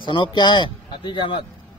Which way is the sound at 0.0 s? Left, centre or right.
Left.